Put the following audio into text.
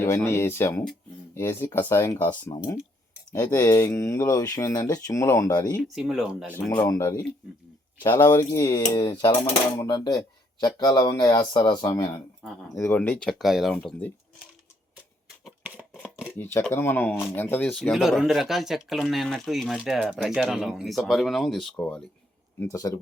ఇవన్నీ వేసాము. వేసి కషాయం కాస్తున్నాము. అయితే ఇందులో విషయం ఏంటంటే సిమ్ములో ఉండాలి. సిమ్లో ఉండాలి. సిమ్ములో ఉండాలి. చాలా వరకు చాలా మంది ఏమనుకుంటారంటే చెక్క లవంగా వేస్తారా స్వామి అని. ఇదిగోండి చెక్క ఎలా ఉంటుంది. ఈ చెక్కను మనం ఎంత తీసుకు ఇందులో రెండు రకాల చెక్కలు ఉన్నాయన్నట్టు ఈ మధ్య ప్రచారంలో ఉంది. ఇంత పరిమాణం తీసుకోవాలి, ఇంత సరిపోతుంది.